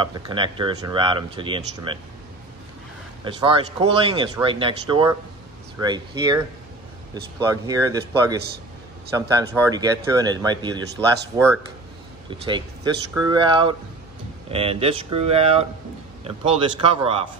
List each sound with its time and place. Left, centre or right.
0.3 s speech: centre
3.3 s speech: centre